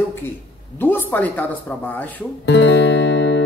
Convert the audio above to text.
O quê? Duas palhetadas para baixo.